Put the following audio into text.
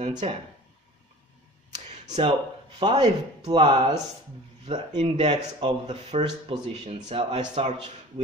10. So 5 plus the index of the first position. So I start